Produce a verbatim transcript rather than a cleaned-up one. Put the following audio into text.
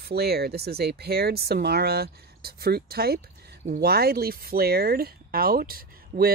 Flared. This is a paired Samara fruit type, widely flared out with